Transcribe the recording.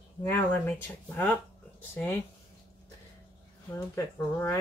Now let me check my up. See? A little bit right.